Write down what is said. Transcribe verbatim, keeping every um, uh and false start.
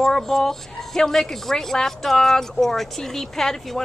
Adorable. He'll make a great lap dog or a T V pet if you want.